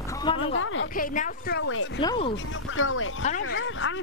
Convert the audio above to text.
I don't got it. Okay, now throw it. No. Throw it. I don't.